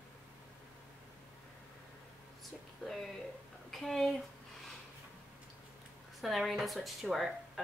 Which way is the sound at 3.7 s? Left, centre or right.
Centre.